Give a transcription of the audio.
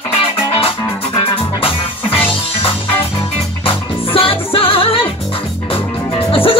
Side to side. I said.